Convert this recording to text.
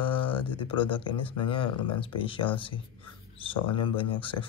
Jadi produk ini sebenarnya lumayan spesial sih, soalnya banyak chef.